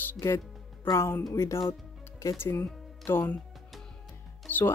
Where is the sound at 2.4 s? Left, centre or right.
Left.